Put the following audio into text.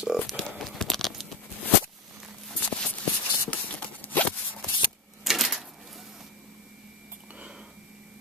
Up.